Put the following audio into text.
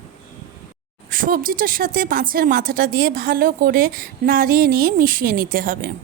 সবজিটার সাথে মাছের মাথাটা দিয়ে ভালো করে নাড়িয়ে নিয়ে মিশিয়ে নিতে হবে।